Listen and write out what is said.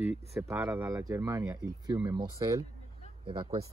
Ci separa dalla Germania il fiume Moselle e da questa